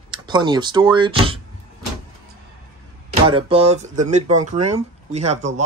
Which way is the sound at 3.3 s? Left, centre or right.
Centre.